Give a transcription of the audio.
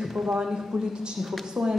Po vojnih političnih obsojencev.